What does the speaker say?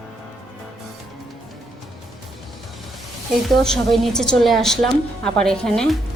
এই তো সবাই নিচে চলে আসলাম আবার এখানে।